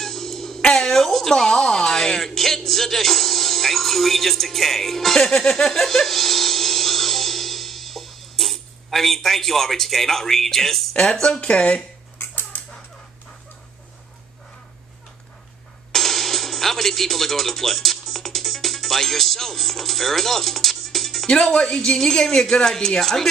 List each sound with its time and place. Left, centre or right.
0.0 s music: centre
0.6 s speech: left
1.3 s speech: centre
5.7 s dental drill: centre
10.9 s speech: left
15.9 s music: centre
21.5 s a woman's voice: left